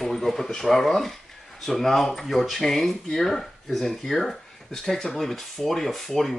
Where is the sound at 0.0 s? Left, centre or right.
Centre.